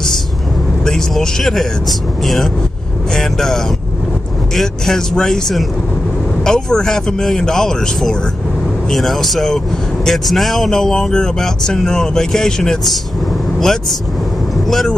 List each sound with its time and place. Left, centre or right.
0.8 s speech: centre